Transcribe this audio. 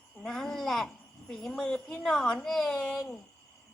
นั่นแหละ ฝีมือพี่หนอนเอง